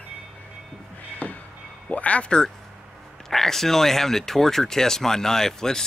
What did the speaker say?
Well, after accidentally having to torture test my knife, let's